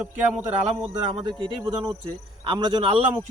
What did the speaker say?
কিয়ামতের আলামত দ্বারা আমাদেরকে এটাই বোঝানো হচ্ছে আমরা যেন আল্লাহমুখী।